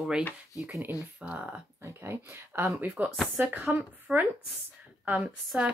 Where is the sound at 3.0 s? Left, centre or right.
Right.